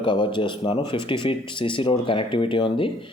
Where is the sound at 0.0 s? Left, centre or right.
Left.